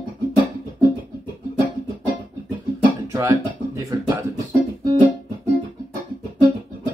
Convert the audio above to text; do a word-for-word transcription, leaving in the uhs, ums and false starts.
And try different patterns.